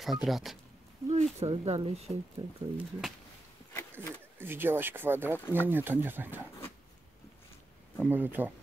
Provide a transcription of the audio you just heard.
Kwadrat. No i co, dalej się tego idzie. Widziałaś kwadrat? Nie, nie, to nie to. To może to.